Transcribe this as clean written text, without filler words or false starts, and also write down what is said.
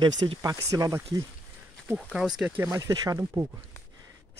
Deve ser de Paxilada aqui, por causa que aqui é mais fechado um pouco.